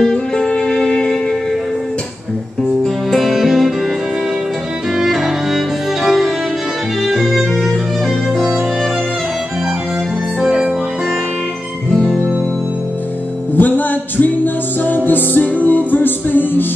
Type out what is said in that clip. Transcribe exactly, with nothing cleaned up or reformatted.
Well, I dreamed I saw the silver space.